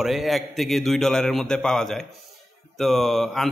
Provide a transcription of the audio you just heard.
1 থেকে 2 ডলারের মধ্যে পাওয়া যায়। তো।